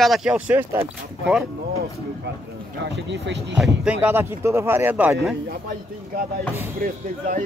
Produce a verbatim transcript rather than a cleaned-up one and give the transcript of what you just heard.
Gado aqui é o seu, tá fora? Nossa, meu patrão. Aqui tem gado aqui toda variedade, né? Rapaz, tem gado aí, o preço deles aí.